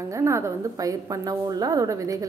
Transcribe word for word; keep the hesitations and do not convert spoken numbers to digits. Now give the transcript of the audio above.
நான் அதை வந்து பயிர் பண்ணவும் இல்லை, அதோட விதைகள்.